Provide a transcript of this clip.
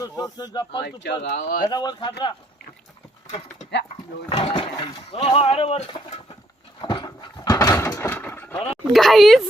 आमच्या गावात. वर खादरा. हो, अरे वर. गाईज.